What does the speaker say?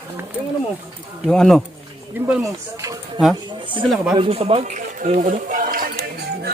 Yung ano mo? Yung ano? Gimbal mo. Ha? May dala ka ba? Nandun sa bag? Ayaw ko doon.